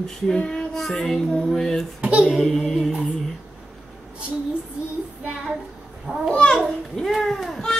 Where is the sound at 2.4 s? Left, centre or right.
Centre.